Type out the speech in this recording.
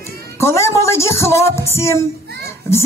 Коли молоді хлопці.